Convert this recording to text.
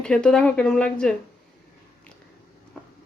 খেতে দেখো কিরম লাগছে।